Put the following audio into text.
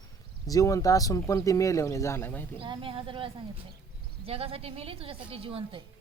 जिवंत असून पण ती मेल्यावणी झालाय, माहिती आहे? काय मी हजार वेळा सांगितलंय, जगासाठी मेली, तुझ्यासाठी जिवंत आहे.